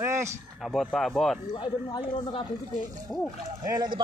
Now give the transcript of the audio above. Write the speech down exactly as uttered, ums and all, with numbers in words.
Wes. Abot Pak, abot. Iwake ben mlayu rono kabeh iki. Uh. Eh, lek.